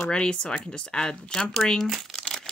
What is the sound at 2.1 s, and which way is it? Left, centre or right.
Crumpling, centre.